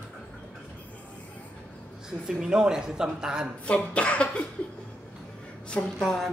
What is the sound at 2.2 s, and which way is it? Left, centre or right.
Speech, centre.